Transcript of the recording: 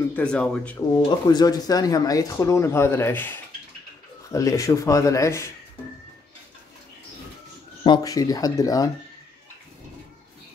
تزاوج. واكو الزوج الثاني هم يدخلون بهذا العش. خلي أشوف هذا العش، ماكو شيء لحد الآن.